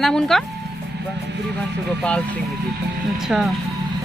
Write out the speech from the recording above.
नाम उनका? श्री वंश गोपाल सिंह जी। अच्छा।